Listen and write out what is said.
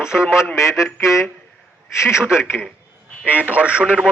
মুসলমান মেয়েদেরকে, শিশুদেরকে এই ধর্ষণের।